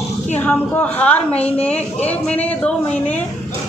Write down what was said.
कि हमको हर महीने, एक महीने या 2 महीने।